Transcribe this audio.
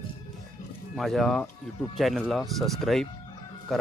माझ्या यूट्यूब चॅनलला सबस्क्राईब.